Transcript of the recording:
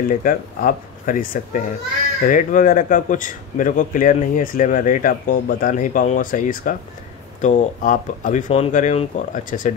लेकर आप ख़रीद सकते हैं। रेट वगैरह का कुछ मेरे को क्लियर नहीं है, इसलिए मैं रेट आपको बता नहीं पाऊँगा सही इसका। तो आप अभी फ़ोन करें उनको और अच्छे से।